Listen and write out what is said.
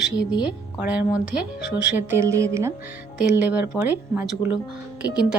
বসিয়ে দিয়ে কড়াইয়ের মধ্যে সর্ষের তেল দিয়ে দিলাম। তেল দেওয়ার পরে মাছগুলোকে কিন্তু